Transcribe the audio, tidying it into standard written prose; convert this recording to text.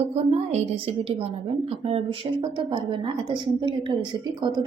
যতক্ষণ না এই রেসিপিটি বানাবেন আপনারা বিশ্বাস করতে পারবেন না এত সিম্পল একটা রেসিপি কতটা।